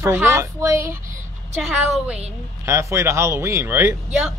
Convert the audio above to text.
For what? Halfway to Halloween. Halfway to Halloween, right? Yep.